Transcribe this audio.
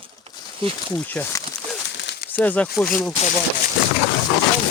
Тут куча. Все захожено в кабана. Там.